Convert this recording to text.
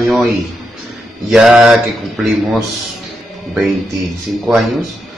Y ya que cumplimos 25 años.